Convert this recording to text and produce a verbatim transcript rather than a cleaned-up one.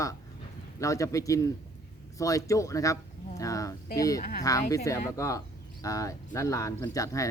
เราจะไปกิน ซอยจุนะครับ โอ้โห อ่า เตรียม ที่ทางพี่แซมแล้วก็อ่าร้านหลานเพิ่นจัดให้.